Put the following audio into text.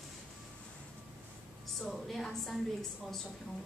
So there are some risks of shopping online.